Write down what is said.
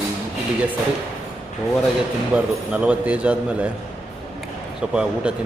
ಇಲ್ಲಿಗೆ ಸರಿ. ಓವರಾಗೆ ತಿನ್ನಬಾರ್ದು. 40 ಏಜ್ ಆದಮೇಲೆ ಸ್ವಲ್ಪ ಊಟ.